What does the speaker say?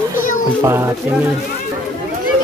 Tempat ini.